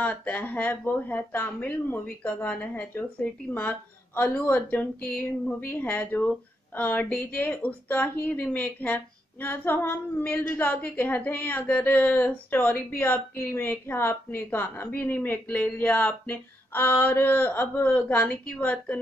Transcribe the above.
आता है वो है तमिल मूवी का गाना है जो सिटी मार अल्लू अर्जुन की मूवी है जो डीजे, उसका ही रीमेक है। सो हम मिल जुला के कहते हैं, अगर स्टोरी भी आपकी रीमेक है, आपने गाना भी रीमेक ले लिया आपने। और अब गाने की बात।